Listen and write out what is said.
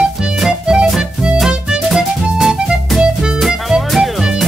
How are you?